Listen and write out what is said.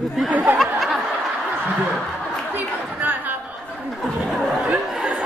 She did. People do not have Alzheimer's.